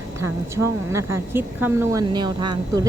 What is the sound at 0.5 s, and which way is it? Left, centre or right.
A woman's voice, centre.